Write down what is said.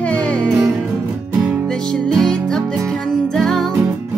Then she lit up the candle.